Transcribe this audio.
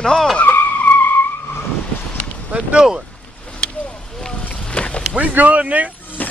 Hard. Let's do it. We good, nigga.